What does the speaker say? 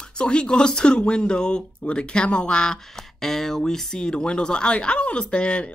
So he goes to the window with a camera, and we see the windows. I don't understand.